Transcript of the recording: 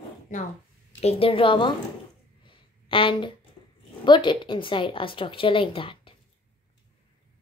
Now take the drawer and put it inside our structure like that.